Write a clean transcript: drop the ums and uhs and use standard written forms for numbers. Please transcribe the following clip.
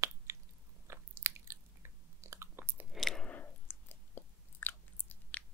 (no speech)